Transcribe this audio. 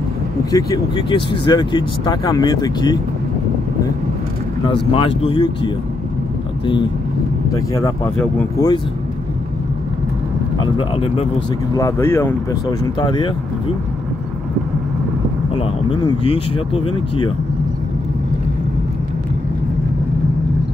O que que eles fizeram aqui, destacamento aqui, né? Nas margens do rio aqui, ó. Daqui já dá pra ver alguma coisa. Lembrando você aqui do lado aí, é onde o pessoal junta areia, viu? Olha lá, ao menos um guincho já tô vendo aqui, ó.